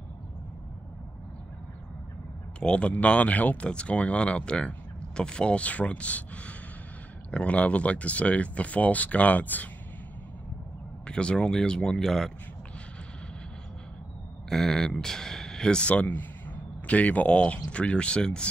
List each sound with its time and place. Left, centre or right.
2.6 s speech: centre
11.1 s speech: centre
14.5 s speech: centre